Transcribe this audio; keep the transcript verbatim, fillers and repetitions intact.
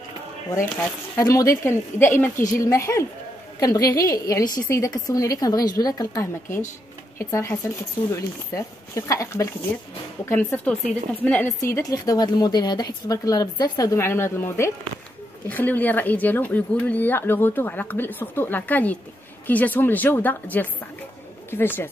وريقات. هذا الموديل كان دائما كيجي للمحل، كنبغي غير يعني شي سيده كتسولني عليه كنبغي نجبدو لها كنلقاه ما كاينش، حيت صراحة كتسولوا عليه بزاف، كيلقى إقبال كبير وكنصيفطوا للسيدات. كنتمنى ان السيدات اللي خداو هذا الموديل هذا، حيت تبارك الله راه بزاف استافدوا معنا من هذا الموديل، يخليو لي الرأي ديالهم ويقولوا لي le retour على قبل surtout la qualité، كي جاتهم الجودة ديال ال sac كيفاش جات.